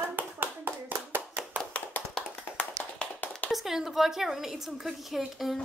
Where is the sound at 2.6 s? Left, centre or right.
Left.